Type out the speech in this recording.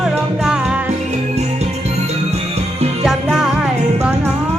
โรงการ จำได้บ่นอ